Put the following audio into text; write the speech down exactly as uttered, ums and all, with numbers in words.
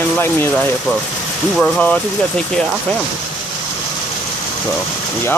Like me is out here for. We work hard too. We gotta take care of our family. So, y'all.